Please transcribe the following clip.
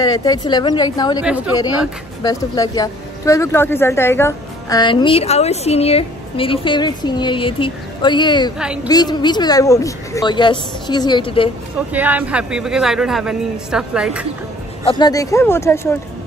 रहता है। It's 11 right now, लेकिन वो कह रहे हैं best of luck. या 12 o'clock result आएगा। And meet our senior, मेरी फेवरेट सीनियर ये थी और ये बीच बीच में गायब हो गई। Yes, she is here today. Okay, I am happy because I don't have any stuff like. अपना देखा है वो थ्रेशोल्ड?